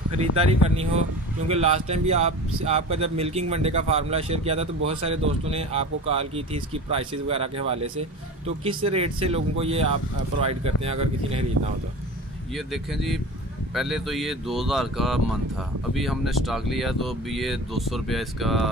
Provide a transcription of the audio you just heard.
ख़रीदारी करनी हो, क्योंकि लास्ट टाइम भी आपका जब मिल्किंग वनडे का फार्मूला शेयर किया था तो बहुत सारे दोस्तों ने आपको कॉल की थी इसकी प्राइसेस वगैरह के हवाले से, तो किस रेट से लोगों को ये आप प्रोवाइड करते हैं अगर किसी ने ख़रीदना हो तो? ये देखें जी, पहले तो ये 2000 का मन था, अभी हमने स्टॉक लिया तो अभी ये 200 रुपया इसका।